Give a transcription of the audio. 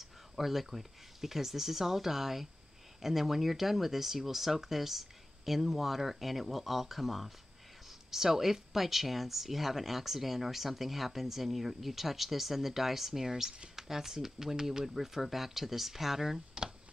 Or liquid, because this is all dye. And then when you're done with this, you will soak this in water and it will all come off. So if by chance you have an accident or something happens and you touch this and the dye smears, that's when you would refer back to this pattern.